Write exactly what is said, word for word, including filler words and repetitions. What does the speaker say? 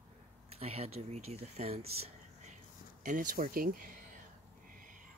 I had to redo the fence, and it's working.